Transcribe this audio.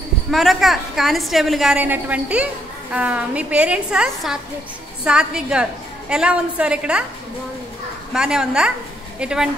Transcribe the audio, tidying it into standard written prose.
మరొక కానిస్టేబుల్ గారైనటువంటి మీ పేరేంటి సార్? సాత్విక్. సాత్విక్ గారు, ఎలా ఉంది సార్ ఇక్కడ? బాగానే ఉందా? ఎటువంటి